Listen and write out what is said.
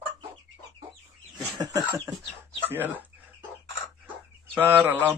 Siellä Saaralla on.